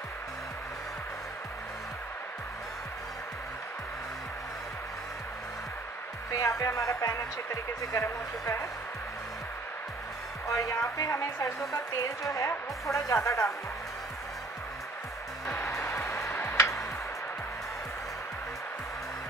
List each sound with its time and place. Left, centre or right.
6.3 s speech: left
8.0 s speech: left
10.5 s speech: left
15.8 s music: left